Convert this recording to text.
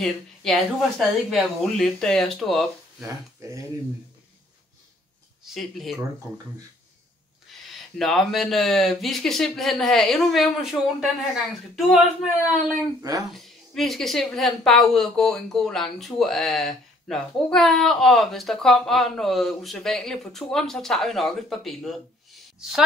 Ja, du var stadig ved at vågne lidt, da jeg stod op. Ja, det er det nemlig. Simpelthen. Godt, godt, godt. Nå, men vi skal simpelthen have endnu mere motion. Den her gang skal du også med, Erling. Ja. Vi skal simpelthen bare ud og gå en god lang tur af Nørrebrogade, og hvis der kommer noget usædvanligt på turen, så tager vi nok et par billeder. Så.